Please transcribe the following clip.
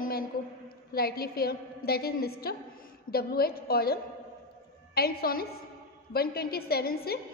Man को, rightly fair, that is Mr. W.H. Auden. And sonnets 127 से।